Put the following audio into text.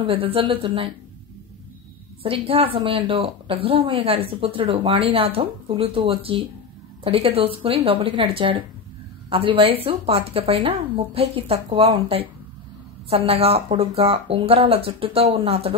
వెదజల్లుతున్నాయి. సరిగ్గా ఆ సమయంలో రఘురామయ్య గారి సుపుత్రుడు వాణీనాథం తులుతూ వచ్చి తడిక దోసుకుని లోపలికి నడిచాడు. అతడి వయసు 25 పైన 30కి తక్కువ ఉంటాయి. సన్నగా పొడుగ్గా ఉంగరాల జుట్టుతో ఉన్న అతడు.